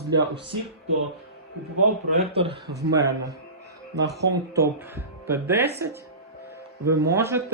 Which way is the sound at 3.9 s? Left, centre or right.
Right.